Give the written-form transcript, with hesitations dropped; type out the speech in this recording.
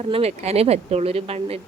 ഒരെണ്ണം വെക്കാനേ പറ്റുള്ളൂ. ഒരു ബണ്ണിട്ട്.